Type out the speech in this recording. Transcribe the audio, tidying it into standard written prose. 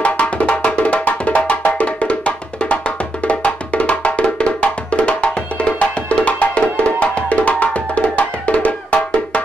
(no speech)